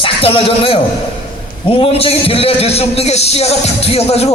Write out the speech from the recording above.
싹 달라졌네요. 우범적이 될래야 될 수 없는 게 시야가 탁 트여가지고.